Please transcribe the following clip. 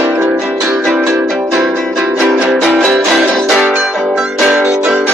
(no speech)